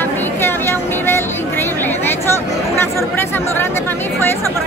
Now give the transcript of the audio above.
Vi que había un nivel increíble. De hecho, una sorpresa muy grande para mí fue eso, porque